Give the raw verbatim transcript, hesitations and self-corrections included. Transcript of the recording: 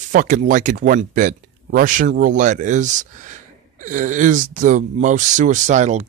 Fucking like it one bit. Russian roulette is is the most suicidal